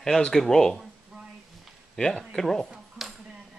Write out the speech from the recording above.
Hey, that was a good roll. Yeah, good roll.